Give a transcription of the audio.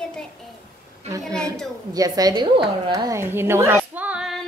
Yes, I do. All right. You know how. One.